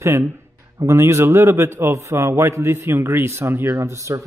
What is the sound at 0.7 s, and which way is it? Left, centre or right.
A man's voice, right.